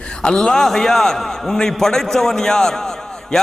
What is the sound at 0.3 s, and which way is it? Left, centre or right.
A man's voice, centre.